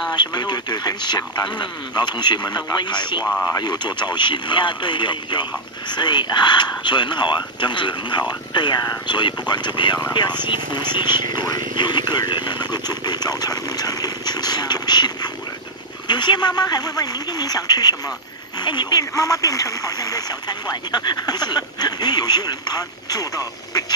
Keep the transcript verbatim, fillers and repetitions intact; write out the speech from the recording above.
什么都对对对对，简单的。然后同学们呢，打开哇，还有做造型啊，对，料比较好。所以啊，所以很好啊，这样子很好啊。对呀。所以不管怎么样了，要惜福惜食。对，有一个人呢能够准备早餐、午餐给你吃，是一种幸福来的。有些妈妈还会问，明天你想吃什么？哎，你变妈妈变成好像在小餐馆一样。不是，因为有些人他做到。